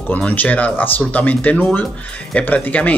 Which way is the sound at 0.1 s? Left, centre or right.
Left.